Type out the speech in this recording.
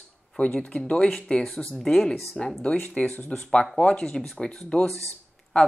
Foi dito que 2/3 deles, né, 2/3 dos pacotes de biscoitos doces,